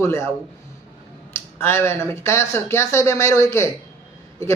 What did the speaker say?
બોલે આવું. આવ્યા એને અમે કયા સાહેબે માર્યો? એ કે.